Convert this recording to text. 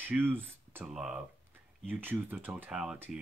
Choose to love, you choose the totality.